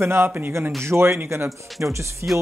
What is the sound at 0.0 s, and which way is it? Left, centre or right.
Speech, right.